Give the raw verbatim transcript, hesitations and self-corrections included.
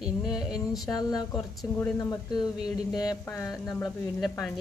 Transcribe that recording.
പിന്നെ ഇൻഷാല്ല കുറച്ചും കൂടി നമുക്ക് വീടിന്റെ നമ്മളെ വീടിന്റെ പണി.